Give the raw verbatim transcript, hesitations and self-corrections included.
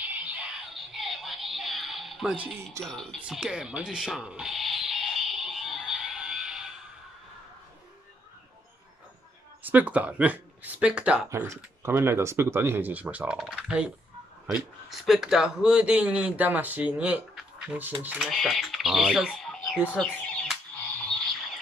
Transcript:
マジシャン、すげえマジシャン。スペクターですね。スペクター。はい。仮面ライダースペクターに変身しました。はい。はい。スペクター、フーディニ魂に変身しました。はい。必殺、必殺。